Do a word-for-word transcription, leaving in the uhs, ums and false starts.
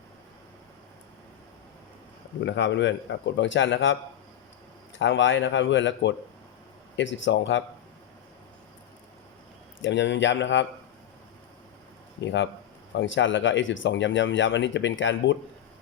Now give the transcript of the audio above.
ดูนะครับเพื่อนๆอ่ะกดฟังก์ชันนะครับ ค้างไว้นะครับเพื่อนแล้วกด เอฟ สิบสอง ครับ ย้ำย้ำย้ำนะครับ นี่ครับฟังก์ชันแล้วก็ เอฟ สิบสอง ย้ำย้ำย้ำอันนี้จะเป็นการบูต